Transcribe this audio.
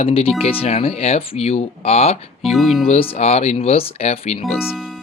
അതിന്റെ ഒരു ഇക്വേഷനാണ് F U R U inverse R inverse F inverse.